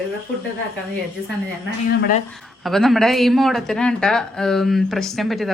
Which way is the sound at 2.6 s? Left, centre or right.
Centre.